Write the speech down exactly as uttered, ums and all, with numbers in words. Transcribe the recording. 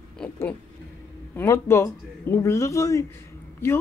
What the? What the? Really? Yo.